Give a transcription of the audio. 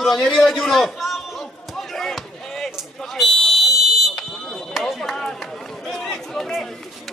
Ďuro, nevyleď, Ďuro!